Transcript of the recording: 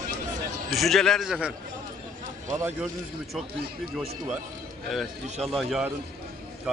Düşünceleriniz efendim? Valla gördüğünüz gibi çok büyük bir coşku var. Evet. İnşallah yarın.